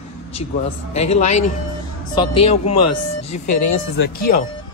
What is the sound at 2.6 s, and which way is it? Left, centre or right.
Speech, left.